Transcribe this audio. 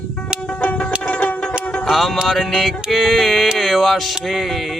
আমার নেকে আসে।